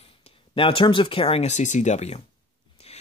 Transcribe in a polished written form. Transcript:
Now, in terms of carrying a CCW,